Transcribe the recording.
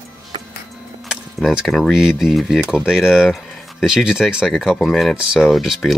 And then it's going to read the vehicle data. This usually takes like a couple minutes, so just be a